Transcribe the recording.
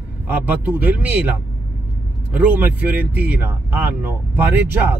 Ha battuto il Milan, Roma e Fiorentina hanno pareggiato.